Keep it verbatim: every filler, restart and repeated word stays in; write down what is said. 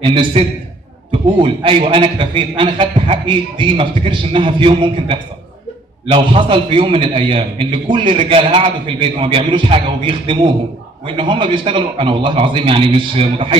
ان الست تقول أيوه أنا اكتفيت، أنا خدت حقي، دي ما افتكرش انها في يوم ممكن تحصل. لو حصل في يوم من الأيام ان كل الرجال قعدوا في البيت وما بيعملوش حاجة وبيخدموهم وان هم بيشتغلوا، أنا والله العظيم يعني مش متحيز.